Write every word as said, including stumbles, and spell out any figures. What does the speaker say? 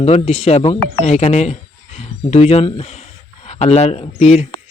সুন্দর দৃশ্য এবং এখানে দুইজন আল্লাহর পীর।